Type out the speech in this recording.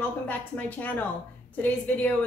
Welcome back to my channel. Today's video